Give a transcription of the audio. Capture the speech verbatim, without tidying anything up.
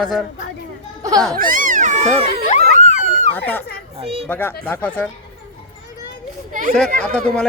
Sir, हा sir, आता बघा, दाखवा सर. सर, आता तुम्हाला.